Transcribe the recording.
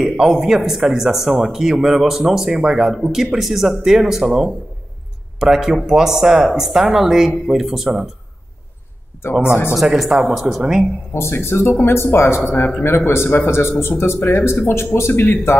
Ao vir a fiscalização aqui, o meu negócio não ser embargado. O que precisa ter no salão para que eu possa estar na lei com ele funcionando? Então, vamos lá, consegue listar algumas coisas para mim? Consigo. Esses documentos básicos, né? A primeira coisa, você vai fazer as consultas prévias que vão te possibilitar.